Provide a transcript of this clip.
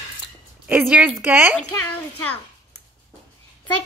Is yours good? I can't really tell. It's like